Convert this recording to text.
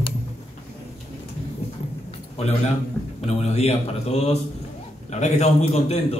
Hola, hola. Bueno, buenos días para todos. La verdad que estamos muy contentos.